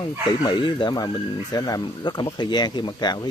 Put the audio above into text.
tỉ mỉ để mà mình sẽ làm rất là mất thời gian khi mà cạo cái.